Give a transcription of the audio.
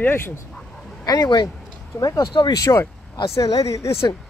Anyway, to make a story short, I said, lady, listen.